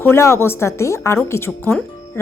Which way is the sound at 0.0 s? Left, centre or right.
Centre.